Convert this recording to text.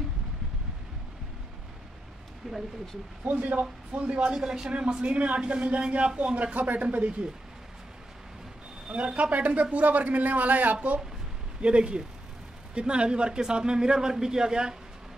Diwali collection. Full Diwali collection में muslin में article मिल जाएंगे आपको। अंगरखा पैटर्न पे देखिए, अंगरखा पैटर्न पे पूरा वर्क मिलने वाला है आपको। ये देखिए कितना हैवी वर्क के साथ में मिरर वर्क भी किया गया है।